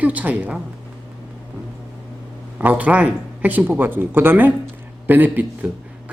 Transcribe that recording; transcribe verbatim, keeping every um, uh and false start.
차이야. Outline, 핵심 뽑아주는. 그 다음에 benefit.